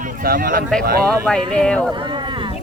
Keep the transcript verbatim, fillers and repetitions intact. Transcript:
ลูกสาวมา เพิ่นไปขอไว้แล้ว